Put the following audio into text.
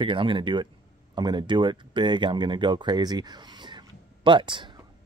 Figured I'm going to do it. I'm going to do it big. I'm going to go crazy. But